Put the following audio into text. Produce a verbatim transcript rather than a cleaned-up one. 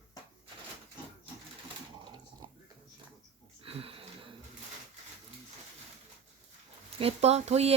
예뻐? 도희.